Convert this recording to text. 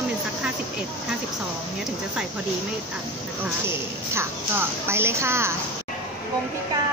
เป็นสัก 51 52เนี่ยถึงจะใส่พอดีไม่อึดอัดนะคะ โอเคค่ะ ก็ไปเลยค่ะ วงที่